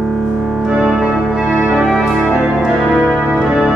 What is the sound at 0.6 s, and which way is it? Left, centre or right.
Organ, centre.